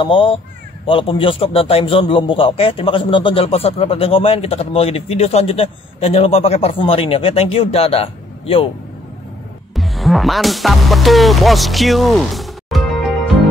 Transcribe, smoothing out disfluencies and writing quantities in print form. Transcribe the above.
Mall, walaupun bioskop dan time zone belum buka. Oke, terima kasih menonton. Jangan lupa subscribe dan komen. Kita ketemu lagi di video selanjutnya. Dan jangan lupa pakai parfum hari ini. Oke, thank you. Dadah. Yo. Mantap betul, bosku.